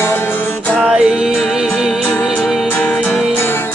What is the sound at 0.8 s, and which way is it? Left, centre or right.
Music, centre.